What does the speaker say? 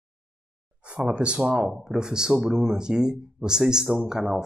Fala pessoal, professor Bruno aqui, vocês estão no canal.